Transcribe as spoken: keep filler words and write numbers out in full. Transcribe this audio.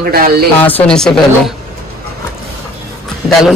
डाल ले. हाँ, सोने से पहले डालो.